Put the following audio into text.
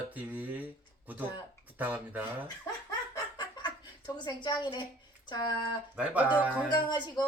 TV 구독 자. 부탁합니다. 동생 짱이네. 자, 바이바이. 모두 건강하시고.